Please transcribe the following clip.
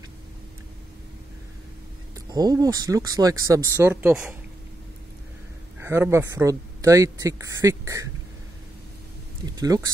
It almost looks like some sort of hermaphroditic fig. It looks